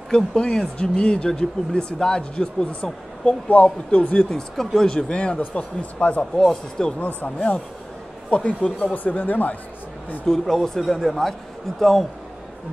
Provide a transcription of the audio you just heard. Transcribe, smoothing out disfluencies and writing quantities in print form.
Campanhas de mídia, de publicidade, de exposição pontual para os teus itens, campeões de vendas, tuas principais apostas, teus lançamentos, pô, tem tudo para você vender mais. Tem tudo para você vender mais. Então,